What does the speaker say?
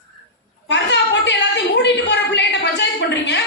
பர்தா போட்டு எல்லாத்தையும் மூடிட்டு போற பிள்ளைகிட்ட பஞ்சாயத்து பண்றீங்க.